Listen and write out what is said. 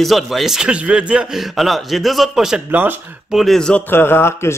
Autres, vous voyez ce que je veux dire? Alors, j'ai deux autres pochettes blanches pour les autres rares que